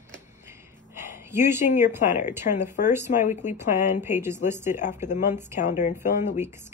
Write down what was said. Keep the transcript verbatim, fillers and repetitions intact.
Using your planner, turn the first My Weekly Plan pages listed after the month's calendar and fill in the week's